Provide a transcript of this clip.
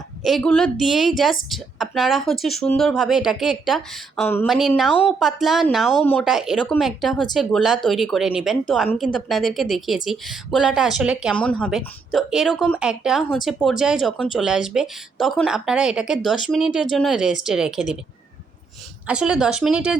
এগুলো দিয়েই জাস্ট আপনারা হচ্ছে সুন্দরভাবে এটাকে একটা মানে নাও পাতলা নাও মোটা এরকম একটা হচ্ছে গোলা তৈরি করে নেবেন। তো আমি কিন্তু আপনাদেরকে দেখিয়েছি গোলাটা আসলে কেমন হবে। তো এরকম একটা হচ্ছে পর্যায়ে যখন চলে আসবে তখন আপনারা এটাকে 10 মিনিটের জন্য রেস্টে রেখে দিবেন। আসলে 10 মিনিটের।